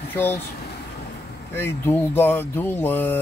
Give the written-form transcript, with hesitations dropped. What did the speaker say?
Controls. Okay, dual.